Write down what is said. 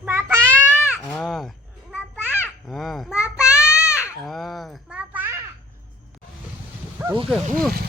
બાપા. હા. બાપા. હા. બાપા. હા. બાપા. હું કે હું?